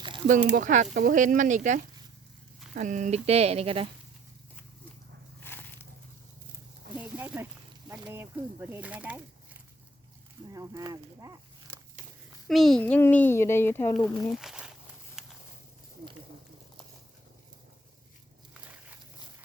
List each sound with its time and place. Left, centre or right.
0.5 s speech: right
5.4 s a sound: centre
6.9 s a sound: centre
7.9 s speech: centre
10.5 s speech: centre
12.5 s speech: centre